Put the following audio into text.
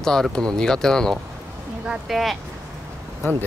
外歩くの苦手なの？苦手。なんで？